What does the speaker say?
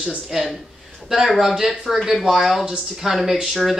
Just in. Then I rubbed it for a good while just to kind of make sure.